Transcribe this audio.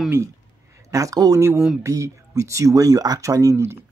Me that Ooni won't be with you when you actually need him.